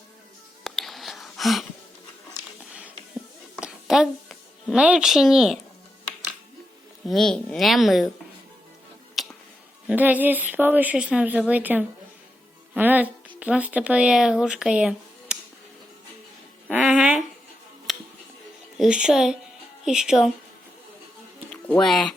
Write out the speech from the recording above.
Так, мир чи ні? Ні, не мир. Ну, тоді спробуй щось нам зробити. У нас тепер є игрушка є. Ага. І що? І що? Уе.